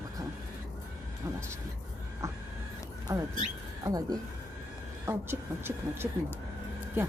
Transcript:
Bakalım. Al aşkım. Al. Al hadi. Al hadi. Al, çıkma çıkma çıkma. Gel.